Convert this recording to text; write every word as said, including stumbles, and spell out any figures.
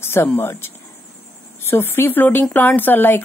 submerged. So free floating plants are like